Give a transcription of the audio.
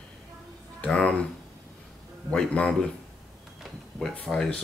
Dom, White Mamba, Wet Fire.